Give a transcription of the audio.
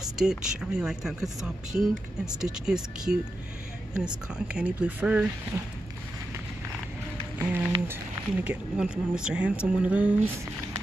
Stitch. I really like that because it's all pink and Stitch is cute and it's cotton candy blue fur. And I'm gonna get one for my Mr. Handsome, one of those.